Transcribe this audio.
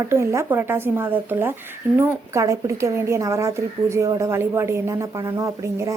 மட்டும் இல்லை, புரட்டாசி மாதத்தில் இன்னும் கடைப்பிடிக்க வேண்டிய நவராத்திரி பூஜையோட வழிபாடு என்னென்ன பண்ணணும் அப்படிங்கிற